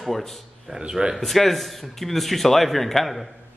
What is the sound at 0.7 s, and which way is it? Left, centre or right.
Speech, right.